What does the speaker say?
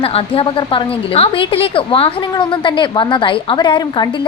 അധ്യാപകർ പറഞ്ഞെങ്കിലും ആ വീട്ടിലേക്ക് വാഹനങ്ങളൊന്നും തന്നെ വന്നതായി അവരാരും കണ്ടില്ല.